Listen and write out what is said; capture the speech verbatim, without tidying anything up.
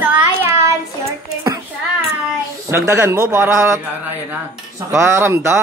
Ayan, it's your turn to shine. Dagdagan mo para Ryan ha. Para ramdam.